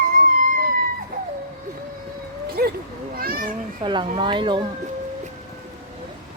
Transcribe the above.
โอ้ยฝรั่งน้อยล้ม